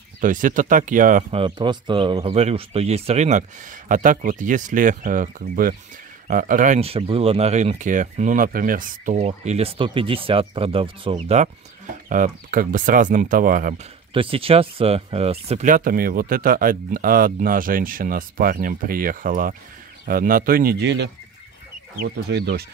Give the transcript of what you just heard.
То есть это так я просто говорю, что есть рынок. А так вот, если как бы раньше было на рынке, ну, например, 100 или 150 продавцов, да, как бы с разным товаром, то сейчас с цыплятами вот это одна женщина с парнем приехала. На той неделе вот уже и дождь.